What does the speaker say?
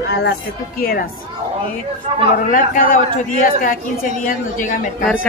A las que tú quieras. Por lo regular, cada 8 días, cada 15 días nos llega mercancía.